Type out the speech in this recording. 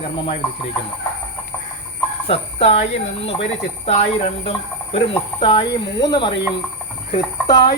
കർമ്മമായി വിധിച്ചിരിക്കുന്നു. സത്തായി നിന്നുപരി ചിത്തായി രണ്ടും ഒരു മുത്തായി മൂന്ന് മറിയും ഹൃത്തായി.